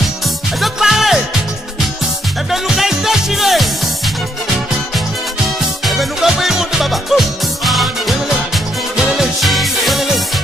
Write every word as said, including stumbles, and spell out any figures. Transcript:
Est-ce que pareil? Eh bien, nous allons déchirer. Eh bien, nous allons monter, baba.